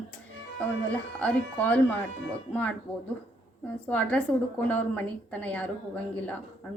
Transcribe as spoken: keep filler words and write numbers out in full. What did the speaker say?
ಹೌದಲ್ಲ, ಅವ್ರಿಗೆ ಕಾಲ್ ಮಾಡ್ಬೋದು ಮಾಡ್ಬೋದು. ಸೊ ಅಡ್ರೆಸ್ ಹುಡುಕೊಂಡು ಅವ್ರ ಮನೆಗೆ ತನಕ ಯಾರೂ ಹೋಗಂಗಿಲ್ಲ.